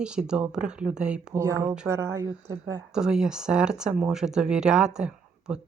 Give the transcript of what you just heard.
І добрих людей поруч. Я обираю тебе. Твоє серце може довіряти, бо